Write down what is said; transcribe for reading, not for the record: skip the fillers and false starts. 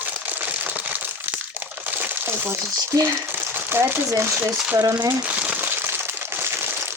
Ой, божечки. Давайте з іншої сторони.